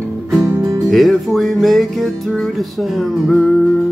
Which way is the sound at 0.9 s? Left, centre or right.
Centre.